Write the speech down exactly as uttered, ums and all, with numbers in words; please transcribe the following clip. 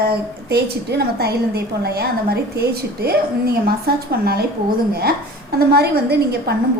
தேய்ச்சிட்டு, நம்ம தைலம் தேய்ப்போம் இல்லையா, அந்த மாதிரி தேய்ச்சிட்டு நீங்கள் மசாஜ் பண்ணாலே போதுங்க. அந்த மாதிரி வந்து நீங்கள் பண்ணும்போது.